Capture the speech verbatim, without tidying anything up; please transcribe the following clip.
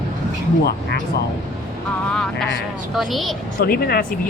บวก Arc Fault อ๋อ แต่ตัวนี้ ตัวนี้เป็น R C B.